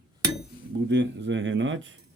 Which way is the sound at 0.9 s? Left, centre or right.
Right.